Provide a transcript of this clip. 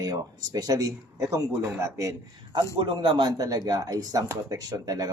Especially, itong gulong natin. Ang gulong naman talaga ay isang protection talaga.